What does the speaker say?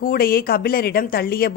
கூடையை கபிலரிடம் தள்ளிய.